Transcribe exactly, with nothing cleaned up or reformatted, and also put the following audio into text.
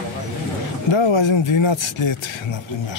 Да, возьмем двенадцать лет, например.